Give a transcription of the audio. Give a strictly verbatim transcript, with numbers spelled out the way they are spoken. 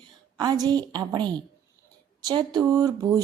આજે આપણે ચતુર્ભુજ.